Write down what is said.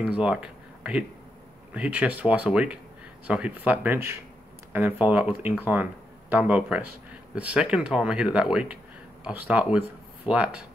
Things like I hit chest twice a week, so I hit flat bench and then follow up with incline dumbbell press. The second time I hit it that week, I'll start with flat.